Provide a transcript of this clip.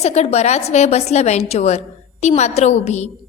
सकट बराच वेळ बसला बेंचवर. ती मात्र उभी.